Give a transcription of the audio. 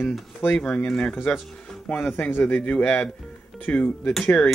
Flavoring in there, because that's one of the things that they do add to the cherry.